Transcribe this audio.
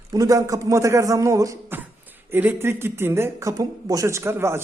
Bunu ben kapıma takarsam ne olur? Elektrik gittiğinde kapım boşa çıkar ve